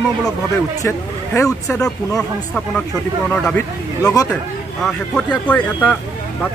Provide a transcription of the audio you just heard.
মূলকভাৱে উচ্ছেদ, সেই উচ্ছেদৰ পুনৰ সংস্থাপনৰ ক্ষতিপূৰণৰ দাবীত, লগতে শেহতীয়াকৈ এটা।